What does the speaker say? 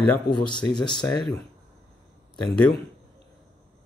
Olhar por vocês, é sério. Entendeu?